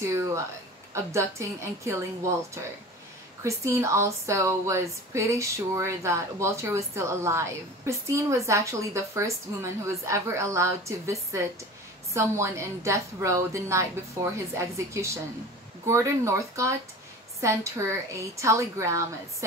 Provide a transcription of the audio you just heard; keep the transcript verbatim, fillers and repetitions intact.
To abducting and killing Walter. Christine also was pretty sure that Walter was still alive. Christine was actually the first woman who was ever allowed to visit someone in death row the night before his execution. Gordon Northcott sent her a telegram.